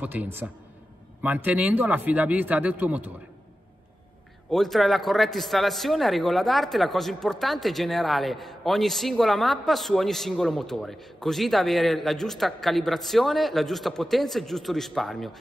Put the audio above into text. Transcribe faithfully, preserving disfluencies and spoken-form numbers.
Potenza, mantenendo l'affidabilità del tuo motore. Oltre alla corretta installazione a regola d'arte, la cosa importante è generare ogni singola mappa su ogni singolo motore, così da avere la giusta calibrazione, la giusta potenza e il giusto risparmio.